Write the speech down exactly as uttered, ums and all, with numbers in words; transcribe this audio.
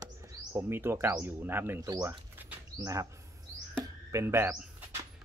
ผมมีตัวเก่าอยู่นะครับหนึ่งตัว นะครับ เป็นแบบ